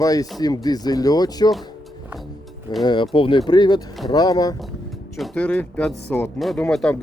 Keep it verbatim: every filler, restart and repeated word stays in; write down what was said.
два і сім дизельочок, е, повний привід, рама чотири тисячі п'ятсот. Ну, я думаю, там.